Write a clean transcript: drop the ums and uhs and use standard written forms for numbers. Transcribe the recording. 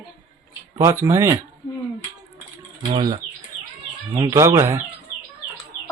Pot mani. Ngola. Mung tua gua hai.